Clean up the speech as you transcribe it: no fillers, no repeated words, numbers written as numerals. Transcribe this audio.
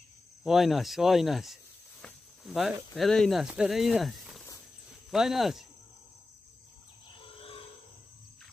Ó, Inácio, ó, Inácio. Vai, pera aí, Inácio, pera aí, Inácio. Vai, Inácio.